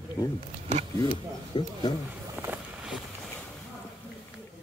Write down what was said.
You're beautiful. Good job.